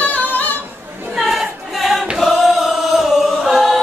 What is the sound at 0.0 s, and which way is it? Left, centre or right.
A capella, left.